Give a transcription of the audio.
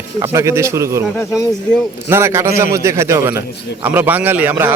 আপনাকে দিয়ে শুরু করব। কাঁটা চামচ দিয়েও। না না, কাঁটা চামচ দিয়ে খাইতে হবে না, আমরা বাঙালি, আমরা।